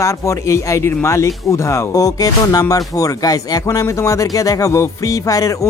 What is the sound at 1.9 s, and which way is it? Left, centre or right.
Speech, left.